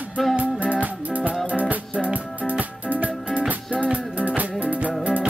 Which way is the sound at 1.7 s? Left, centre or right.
Right.